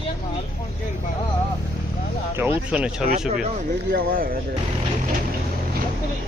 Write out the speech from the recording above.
1426 રૂપિયા.